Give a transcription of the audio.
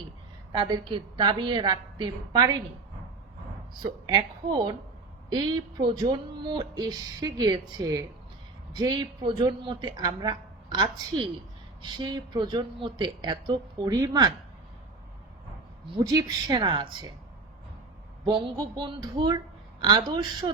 তাদেরকে দাবিয়ে রাখতে পারেনি। সো এখন এই প্রজন্ম এসে গিয়েছে, যেই প্রজন্মতে আমরা আছি সেই প্রজন্মতে এত পরিমাণ মুজিব সেনা আছে, বঙ্গবন্ধুর আদর্শ।